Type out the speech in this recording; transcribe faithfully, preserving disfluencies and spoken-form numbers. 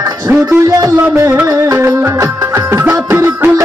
শুধু এলোমেলো জাতির কুলে।